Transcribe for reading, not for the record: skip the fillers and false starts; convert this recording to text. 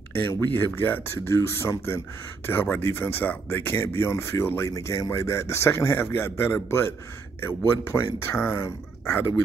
And we have got to do something to help our defense out. They can't be on the field late in the game like that. The second half got better, but at one point in time, how did we